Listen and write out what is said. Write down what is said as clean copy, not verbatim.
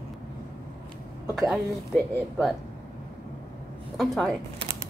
Okay, I just bit it, but I'm sorry.